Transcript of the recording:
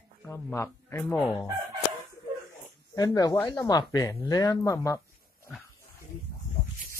A mak e maw. En ve huai lam a pen le an mak mak.